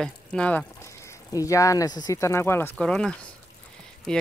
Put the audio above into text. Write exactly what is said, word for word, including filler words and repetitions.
Nada. Y ya necesitan agua las coronas. Y